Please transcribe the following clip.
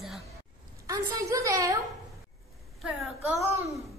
Ens ajudeu? Però com?